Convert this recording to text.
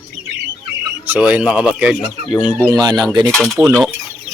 So ayun mga kabakyard, no, yung bunga ng ganitong puno.